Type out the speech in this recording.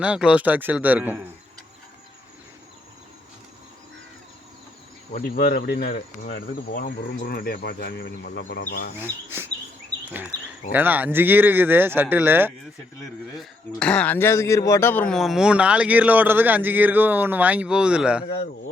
Closed axial தான் இருக்கும். ஓட்டிப்பார் அப்படின்னாரு. இவன் எடுத்துக்கிட்டு போனோம் புருன்னு புருன்னு. அப்படியேப்பா சாமி கொஞ்சம் மல்ல போடாப்பா. ஏன்னா 5 கீர் இருக்குது சட்டில். இருக்குது, செட்டில் இருக்குது உங்களுக்கு. அஞ்சாவது கீர் போட்டால் அப்புறம் 3 4 கீரில் ஓட்டுறதுக்கு 5 கீருக்கு ஒன்று வாங்கி போகுதுல்ல.